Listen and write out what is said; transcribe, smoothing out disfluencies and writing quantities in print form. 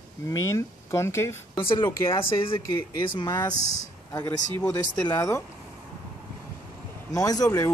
Mean Concave. Entonces lo que hace es de que es más agresivo de este lado. No es W.